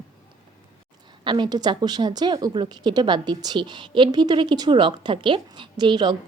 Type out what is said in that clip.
আমি একটা চাকুর সাহায্যে ওগুলোকে কেটে বাদ দিচ্ছি। এর ভিতরে কিছু রগ থাকে, যেই রগ।